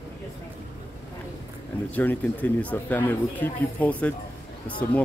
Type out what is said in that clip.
And the journey continues. So family, we'll keep you posted with some more.